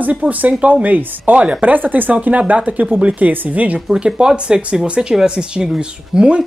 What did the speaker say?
12% ao mês. Olha, presta atenção aqui na data que eu publiquei esse vídeo, porque pode ser que se você estiver assistindo isso muito